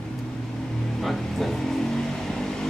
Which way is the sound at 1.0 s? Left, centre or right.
Centre.